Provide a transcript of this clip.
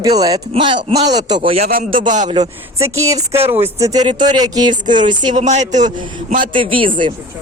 Білет. Мало того, я вам добавлю, це Київська Русь, це територія Київської Русі. Ви маєте мати візи.